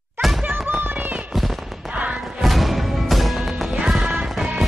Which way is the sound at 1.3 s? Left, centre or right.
Centre.